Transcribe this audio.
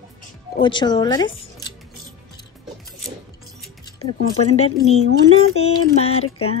$8. Pero como pueden ver, ni una de marca.